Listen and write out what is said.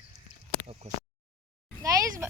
Guys.